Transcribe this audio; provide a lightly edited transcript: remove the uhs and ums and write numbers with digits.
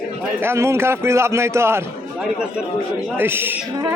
এখন মন খারাপ করে লাভ নাই তো আর। ইস।